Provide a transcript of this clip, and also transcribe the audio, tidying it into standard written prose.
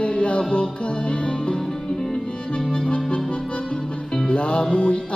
La boca, la muy.